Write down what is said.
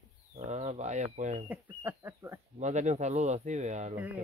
Ah, vaya pues. Mándale un saludo así, ve, a los que